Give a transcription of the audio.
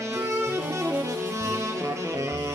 (no speech)